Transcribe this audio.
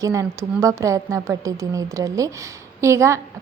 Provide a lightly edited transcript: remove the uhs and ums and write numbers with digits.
ನಾನು ತುಂಬ ಪ್ರಯತ್ನ ಪಟ್ಟಿದ್ದೀನಿ ಇದರಲ್ಲಿ. ಈಗ.